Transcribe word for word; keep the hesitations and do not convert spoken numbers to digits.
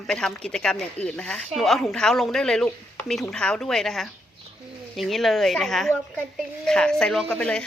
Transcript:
ไปทำกิจกรรมอย่างอื่นนะคะ หนูเอาถุงเท้าลงได้เลยลูก มีถุงเท้าด้วยนะคะ อย่างนี้เลยนะคะ ใส่รวมกันไปเลย ค่ะ ใส่รวมกันไปเลย